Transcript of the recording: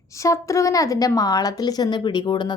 ശത്രുവിനെ അതിന്റെ മാളത്തിൽ ചെന്ന് പിടികൂടുന്ന.